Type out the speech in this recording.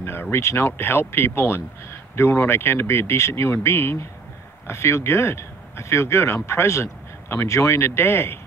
Reaching out to help people and doing what I can to be a decent human being, I feel good. I feel good. I'm present. I'm enjoying the day.